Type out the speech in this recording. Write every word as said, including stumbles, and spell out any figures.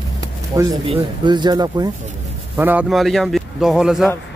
O'z o'zi joylab qo'ying. Mana Abdumalik ham, xudo xohlasa.